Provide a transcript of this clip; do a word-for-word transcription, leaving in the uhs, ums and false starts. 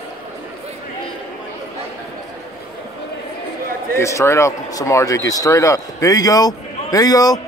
Get straight up, Samarjah. Get straight up. There you go. There you go.